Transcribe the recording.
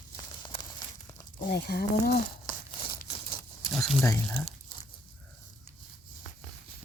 ไหนคะบ่เนาะ เอาส่ำใดล่ะ